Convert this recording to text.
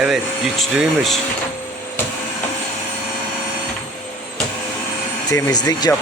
Evet, güçlüymüş. Temizlik yap.